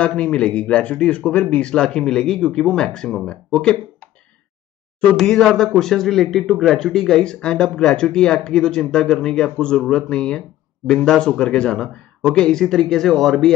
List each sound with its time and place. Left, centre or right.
0.0 s speech: left
5.2 s speech: centre